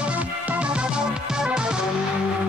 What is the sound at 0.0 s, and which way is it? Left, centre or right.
Music, right.